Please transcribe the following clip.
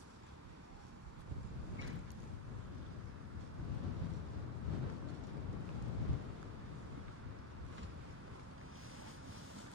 (no speech)